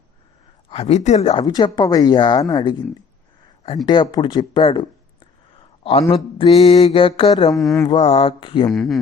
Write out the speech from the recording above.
అవి చెప్పవయ్యా అని అడిగింది. అంటే అప్పుడు చెప్పాడు, అనుద్వేగకరం వాక్యం.